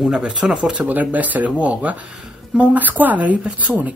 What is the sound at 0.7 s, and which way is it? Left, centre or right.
A woman's voice, right.